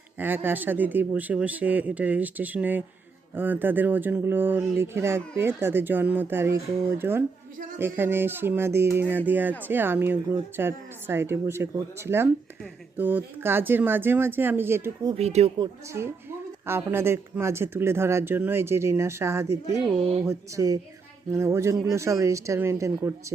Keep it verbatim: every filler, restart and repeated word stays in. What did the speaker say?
এক আশা দিদি বসে বসে এটা রেজিস্ট্রেশনে তাদের ওজনগুলো লিখে রাখবে, তাদের জন্ম তারিখ ও ওজন। এখানে সীমা দি, রিনা দি আছে, আমিও গ্রোথ চার্ট সাইডে বসে করছিলাম। তো কাজের মাঝে মাঝে আমি যেটুকু ভিডিও করছি আপনাদের মাঝে তুলে ধরার জন্য। এই যে রিনা সাহা দিদি, ও হচ্ছে ওজনগুলো সব রেজিস্টার মেনটেন করছে।